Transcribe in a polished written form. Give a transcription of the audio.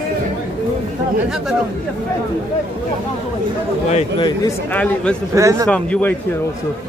Wait, wait, this alley, where's the police come? You wait here also.